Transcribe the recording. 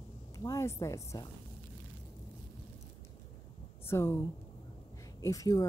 Why is that so? So, if you are